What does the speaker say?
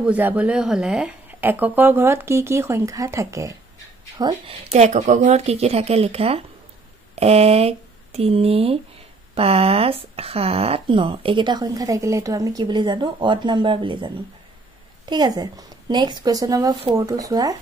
বুজাবলৈ হ'লে এককৰ ঘৰত কি কি সংখ্যা থাকে? হ'ল, এতিয়া এককৰ ঘৰত কি কি থাকে লিখা। 1, 3, 5, 7, 9, এইকেইটা সংখ্যা থাকিলে এইটো আমি কি বুলি জানো? অড নাম্বাৰ বুলি জানো। ঠিক আছে, next question number 4টো চোৱা।